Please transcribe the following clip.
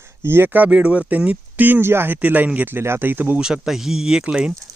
एका बेडवर त्यांनी तीन जे आहे ते लाईन घेतलेले. आता इथं बघू शकता, ही एक लाईन.